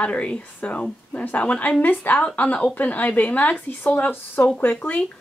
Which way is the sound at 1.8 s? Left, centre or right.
Left.